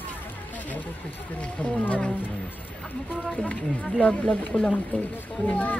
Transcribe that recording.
Oh no. Vlog-vlog ko lang to.